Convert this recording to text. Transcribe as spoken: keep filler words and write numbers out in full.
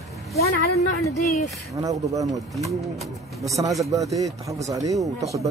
يعني على النوع نضيف. أنا هاخده بقى نوديه و... بس أنا عايزك بقى إيه تحافظ عليه وتاخد بالك.